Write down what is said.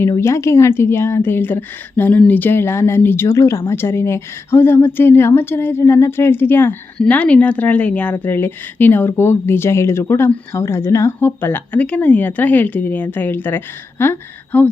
ನೀನು ಯಾಕೆ ಹಿಂಗೆ ಆಡ್ತಿದ್ಯಾ ಅಂತ ಹೇಳ್ತಾರೆ. ನಾನು ನಿಜ ಹೇಳ, ನಾನು ನಿಜವಾಗ್ಲೂ ರಾಮಾಚಾರಿನೇ. ಹೌದಾ, ಮತ್ತೆ ರಾಮಾಚಾರಿ ಇದ್ದರೆ ನನ್ನ ಹತ್ರ ಹೇಳ್ತಿದ್ಯಾ? ನಾನು ನಿನ್ನ ಹತ್ರ ಹೇಳ್ದೆ ಇನ್ನು ಯಾರ ಹತ್ರ ಹೇಳಿ? ನೀನು ಅವ್ರಿಗೆ ಹೋಗಿ ನಿಜ ಹೇಳಿದ್ರು ಕೂಡ ಅವ್ರು ಅದನ್ನು ಒಪ್ಪಲ್ಲ, ಅದಕ್ಕೆ ನಾನು ನಿನ್ನ ಹತ್ರ ಹೇಳ್ತಿದ್ದೀನಿ ಅಂತ ಹೇಳ್ತಾರೆ. ಹಾಂ, ಹೌದಾ?